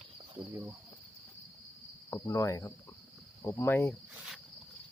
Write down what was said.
ตัวเดียว กบน้อยครับ กบไม้